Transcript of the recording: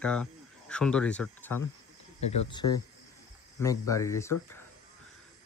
একটা সুন্দর রিসোর্ট চান, এটা হচ্ছে মেঘবাড়ি রিসোর্ট।